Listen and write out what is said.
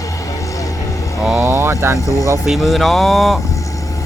อ๋ออาจารย์ชูเขาฝีมือเนาะ